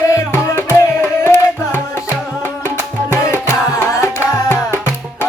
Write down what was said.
হবে দর্শন রে খাজা।